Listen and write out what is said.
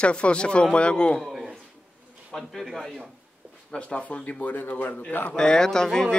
Você falou morango. Pode pegar aí, ó. Nós estávamos falando de morango agora no carro? É, tá vindo.